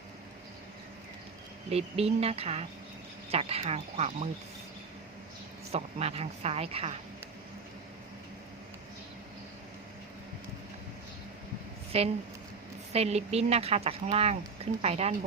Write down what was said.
ริบบิ้นนะคะ จากทางขวามือ สอดมาทางซ้ายค่ะ เส้นริบบิ้นนะคะ จากข้างล่างขึ้นไปด้านบ